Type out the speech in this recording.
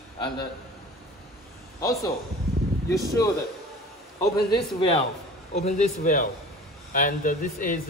And also, you should open this valve, and this is.